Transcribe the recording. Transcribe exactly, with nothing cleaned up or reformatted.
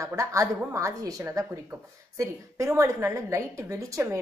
கூட அதுவும் ஆதிசேஷனை தான் குறிக்கும். சரி, பெருமாளுக்கு நல்ல லைட் வெளிச்சம்.